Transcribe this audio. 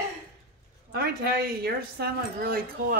Let me tell you, your son looked really cool.